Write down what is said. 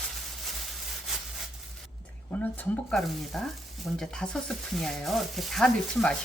이거는 전복가루입니다. 이건 이제 5스푼이에요. 이렇게 다 넣지 마시고.